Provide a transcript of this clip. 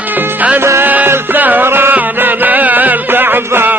أنا السهران أنا التعبان.